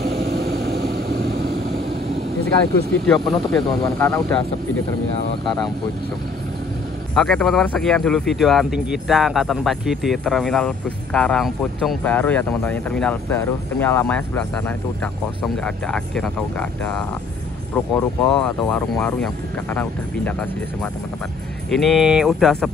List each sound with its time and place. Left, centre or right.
0.2 s vehicle: right
3.1 s speech: centre
7.2 s speech: centre
15.4 s speech: centre